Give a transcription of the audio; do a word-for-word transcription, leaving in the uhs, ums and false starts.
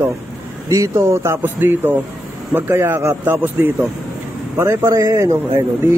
Dito, tapos dito, magkayakap, tapos dito. Pare-parehe, no? Ayun, no?